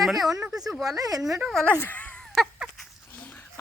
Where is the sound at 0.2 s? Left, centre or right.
Right.